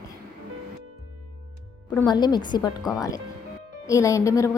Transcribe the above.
ఇప్పుడు మళ్ళీ మిక్సీ పట్టుకోవాలి. ఇలా ఎండుమిరపకాయ.